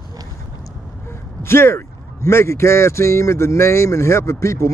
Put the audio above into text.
Jerry, Make It Cash Team is the name and helping people.